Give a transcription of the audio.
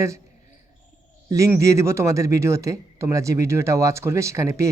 Link দিয়ে দিব তোমাদের ভিডিওতে, তোমরা যে ভিডিওটা ওয়াচ করবে সেখানে পেয়ে।